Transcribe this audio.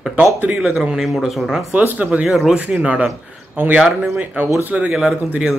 இப்போ டாப் 3ல இருக்கிறவங்க நேமோட சொல்கிறேன். ஃபர்ஸ்ட்டில் பார்த்தீங்கன்னா ரோஷினி நாடார். அவங்க யாருன்னுமே ஒரு சிலருக்கு எல்லாருக்கும் தெரியாது.